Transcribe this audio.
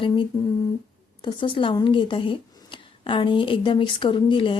मी तसंच लावून घेत आहे आणि एकदा मिक्स करून दिलं आहे.